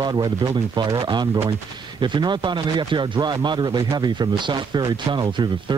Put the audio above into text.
Broadway, the building fire ongoing. If you're northbound on the FDR Drive, moderately heavy from the South Ferry Tunnel through the